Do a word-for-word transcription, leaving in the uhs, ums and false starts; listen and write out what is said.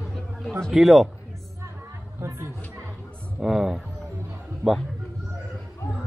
Kilo. ആ, ബാ.